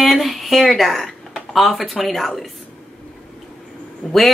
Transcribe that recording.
And hair dye, all for $20. Where